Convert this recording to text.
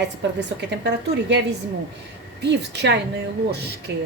При високій температурі я візьму пів чайної ложки.